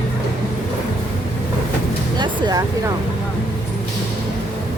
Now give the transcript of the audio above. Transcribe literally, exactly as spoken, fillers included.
เนื้อเสือพี่น้อง